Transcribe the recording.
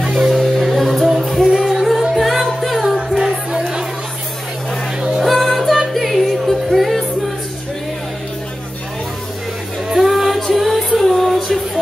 I don't care about the presents underneath the Christmas tree. I just want you.